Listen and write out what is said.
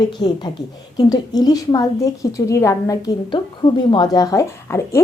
খেয়ে থাকি, কিন্তু ইলিশ মাছ দিয়ে খিচুড়ি রান্না কিন্তু খুবই মজা হয়। আর